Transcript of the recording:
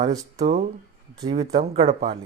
స్మరిస్తూ జీవితం గడపాలి.